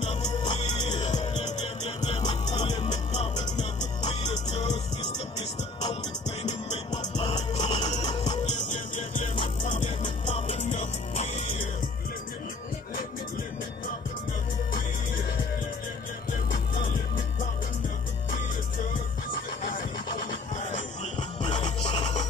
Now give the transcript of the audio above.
Let me pop another beer, 'cause it's the only thing that make my mind clear. Let me pop another beer. Let me pop another beer. Let me pop another beer, 'cause it's the only thing.